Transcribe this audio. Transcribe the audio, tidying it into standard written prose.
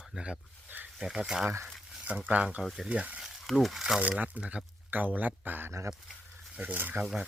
นะครับ แต่ภาษากลางๆเขาจะเรียกลูกเกาลัดนะครับ เกาลัดป่านะครับ ไปดูกันครับว่า